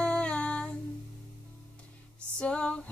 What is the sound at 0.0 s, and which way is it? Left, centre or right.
Humming, centre.